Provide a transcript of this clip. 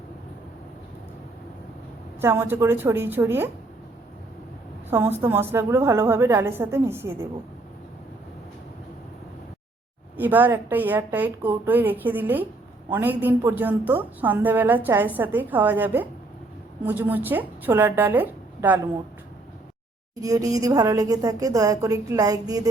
চামচে করে ছড়িয়ে ছড়িয়ে সমস্ত মশলাগুলো ভালোভাবে ডালের সাথে মিশিয়ে দেব। এবার একটা এয়ারটাইট কৌটোয় রেখে দিলেই অনেক দিন পর্যন্ত সন্ধ্যাবেলা চায়ের সাথেই খাওয়া যাবে মুচমুচে ছোলার ডালের ডালমুট। ভিডিওটি যদি ভালো লেগে থাকে দয়া করে একটি লাইক দিয়ে।